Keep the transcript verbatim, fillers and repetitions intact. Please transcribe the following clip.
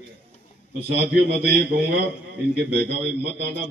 तो साथियों, मैं तो ये कहूंगा, इनके बहकावे मत आना।